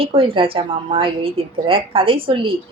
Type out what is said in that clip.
கோயில் ராஜா மாமா எழுதியிருக்கிற கதை சொல்லி.